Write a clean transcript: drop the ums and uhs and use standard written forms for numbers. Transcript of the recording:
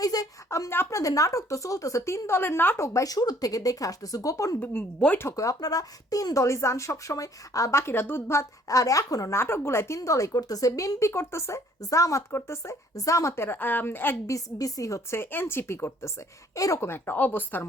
এই যে আপনাদের নাটক তো চলতেছে, তিন দলের নাটক ভাই শুরু থেকে দেখে আসতেছে। গোপন বৈঠকে আপনারা তিন দলই যান সবসময়, বাকিরা দুধ ভাত। আর এখনো নাটকগুলাই তিন দলই করতেছে, বিএনপি করতেছে, জামাত করতেছে, জামাতের এক বিসি হচ্ছে এনসিপি করতেছে, এরকম একটা অবস্থার।